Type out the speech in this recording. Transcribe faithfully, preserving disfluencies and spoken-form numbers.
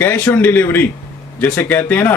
Cash on delivery जैसे कहते हैं ना।